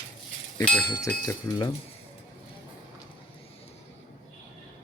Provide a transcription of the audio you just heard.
এই পাশের সাইডটা খুললাম।